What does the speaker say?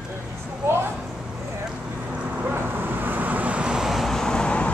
You still going? Yeah.